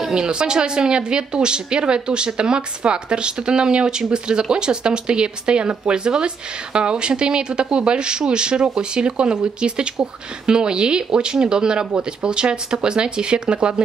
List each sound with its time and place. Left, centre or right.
0.1 s speech: right